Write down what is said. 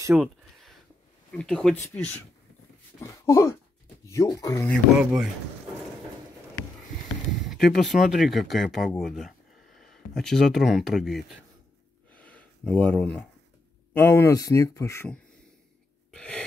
Все вот. Ты хоть спишь? О, ёкарный бабай. Ты посмотри, какая погода. А чизотрон прыгает на ворону. А у нас снег пошел.